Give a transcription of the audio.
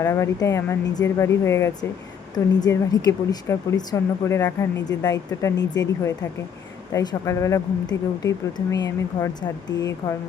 বাড়িটাই আমার নিজের বাড়ি হয়ে গেছে। তো নিজের বাড়িকে পরিষ্কার পরিচ্ছন্ন করে রাখার নিজের দায়িত্বটা নিজেরই হয়ে থাকে। তাই সকালবেলা ঘুম থেকে উঠেই প্রথমেই আমি ঘর ঝাড় দিয়ে ঘর।